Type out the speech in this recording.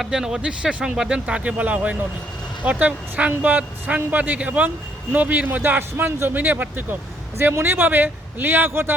দেন, অদৃশ্যের সংবাদ দেন, তাকে বলা হয় নবী। অর্থাৎ সাংবাদিক এবং নবীর মধ্যে আসমান জমিনে পার্থক্য। যেমনইভাবে লিয়াকত।